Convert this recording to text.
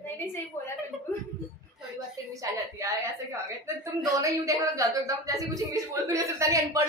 नहीं, सही बोला बिल्कुल। थोड़ी बहुत इंग्लिश आ जाती है यार, ऐसे क्या हो गया? तो तुम दोनों यूं देखने लग जाते हो एकदम जैसे कुछ इंग्लिश बोलते हो, जैसे पता नहीं अनपढ़।